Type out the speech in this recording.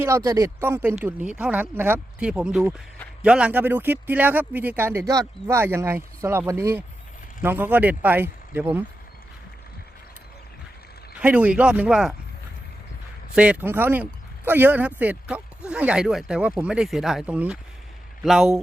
ที่เราจะเด็ดต้องเป็นจุดนี้เท่านั้นนะครับ ที่ผมดู ย้อนหลังกลับไปดูคลิปที่แล้วครับ วิธีการเด็ดยอดว่ายังไงสำหรับวันนี้ น้องเขาก็เด็ดไป เดี๋ยวผม ให้ดูอีกรอบหนึ่งว่า เศษของเขาเนี่ยก็เยอะนะครับ เศษเขาค่อนข้างใหญ่ด้วย แต่ว่าผมไม่ได้เสียดายตรงนี้ เรา